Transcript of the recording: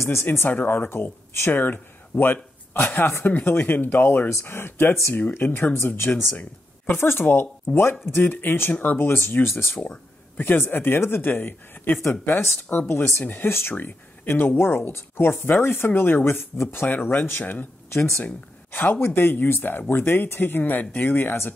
Business Insider article shared what $500,000 gets you in terms of ginseng. But first of all, what did ancient herbalists use this for? Because at the end of the day, if the best herbalists in history in the world who are very familiar with the plant Renshen, ginseng, how would they use that? Were they taking that daily as a